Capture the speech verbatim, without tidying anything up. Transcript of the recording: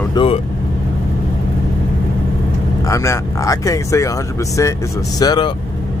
Do it. I'm not, I can't say a hundred percent it's a setup.